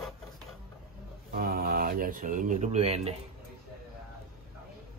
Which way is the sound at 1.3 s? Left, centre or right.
Right.